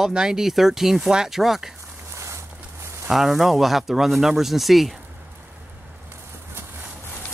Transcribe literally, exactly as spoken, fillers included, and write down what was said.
ninety thirteen flat truck. I don't know. We'll have to run the numbers and see.